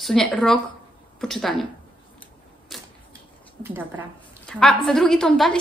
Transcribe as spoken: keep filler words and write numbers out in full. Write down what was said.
W sumie rok po czytaniu. Dobra. A za drugi tom dalej.